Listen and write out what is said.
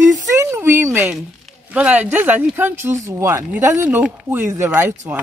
He's seen women, but just that he can't choose one. He doesn't know who is the right one.